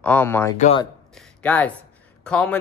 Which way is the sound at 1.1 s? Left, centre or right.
Centre.